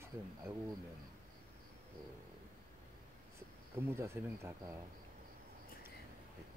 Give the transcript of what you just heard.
실은 알고 보면 근무자 3명 다가.